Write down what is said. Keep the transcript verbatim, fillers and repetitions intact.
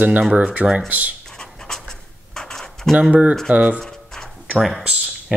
The number of drinks. Number of drinks.